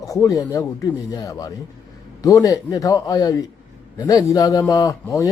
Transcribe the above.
အခိုးလျံများကိုတွေ့မြင်ကြရပါတယ်။တို့နဲ့နှစ်ထောင်းအားရ၍နနက်ညီလာခံမှာမောင်ရဲ။